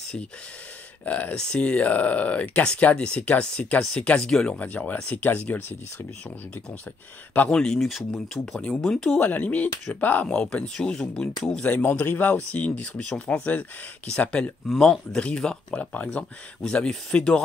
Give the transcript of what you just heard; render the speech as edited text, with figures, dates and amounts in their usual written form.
C'est cascade et c'est casse-gueule, on va dire. Voilà, c'est casse-gueule ces distributions, je vous déconseille. Par contre, Linux, Ubuntu, prenez Ubuntu à la limite, je sais pas, moi, OpenSUSE, Ubuntu, vous avez Mandriva aussi, une distribution française qui s'appelle Mandriva, voilà, par exemple. Vous avez Fedora.